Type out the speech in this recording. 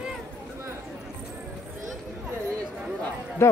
Да.